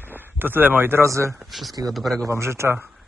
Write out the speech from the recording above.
To tyle, moi drodzy. Wszystkiego dobrego Wam życzę.